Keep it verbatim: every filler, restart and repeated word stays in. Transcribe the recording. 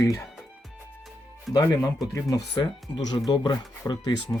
Далі нам потрібно все дуже добре притиснути.